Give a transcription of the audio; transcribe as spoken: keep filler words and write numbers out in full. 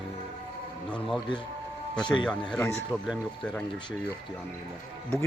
Normal bir şey yani, herhangi bir problem yoktu, herhangi bir şey yoktu yani öyle. Bugün.